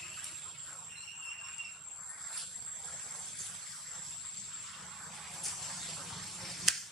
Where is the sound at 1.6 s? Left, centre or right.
Centre.